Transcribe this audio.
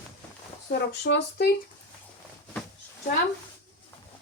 46-й. Ще.